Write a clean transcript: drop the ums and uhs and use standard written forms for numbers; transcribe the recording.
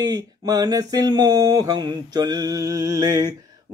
മനസ്സിൽ മോഹം ചൊല്ല്.